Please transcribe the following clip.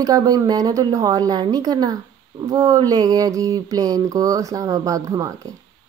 कहा भाई मैंने तो लाहौर लैंड नहीं करना, वो ले गया जी प्लेन को इस्लामाबाद घुमा के।